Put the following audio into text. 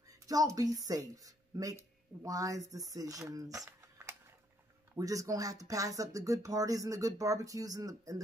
Y'all be safe. Make wise decisions. We're just going to have to pass up the good parties and the good barbecues and the